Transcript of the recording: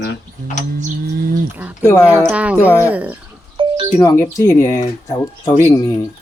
อืม ค่ะ คือว่า เป็นแนวทาง คือว่า เด้อ พี่น้อง FC นี่ถ้าวิ่งนี่